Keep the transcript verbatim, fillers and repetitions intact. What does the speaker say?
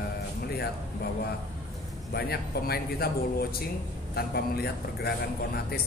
Melihat bahwa banyak pemain kita ball watching tanpa melihat pergerakan Konate.